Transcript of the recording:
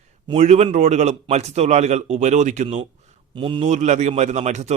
മുഴുവൻ റോഡുകളും മത്സ്യത്തൊഴിലാളികൾ ഉപരോധിക്കുന്നു. 300-ലധികം വരുന്ന.